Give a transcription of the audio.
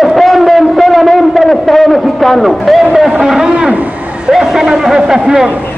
Responden solamente al Estado mexicano. Debe transcurrir esta manifestación.